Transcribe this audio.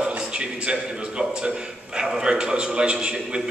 As Chief Executive has got to have a very close relationship with